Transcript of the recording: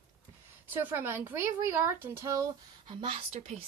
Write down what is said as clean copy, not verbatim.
So from engravery art until a masterpiece.